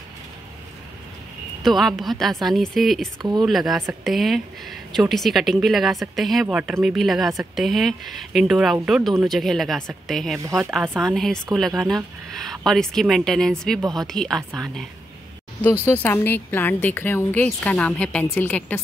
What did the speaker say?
तो आप बहुत आसानी से इसको लगा सकते हैं। छोटी सी कटिंग भी लगा सकते हैं, वाटर में भी लगा सकते हैं, इंडोर आउटडोर दोनों जगह लगा सकते हैं। बहुत आसान है इसको लगाना और इसकी मेंटेनेंस भी बहुत ही आसान है। दोस्तों, सामने एक प्लांट देख रहे होंगे, इसका नाम है पेंसिल कैक्टस।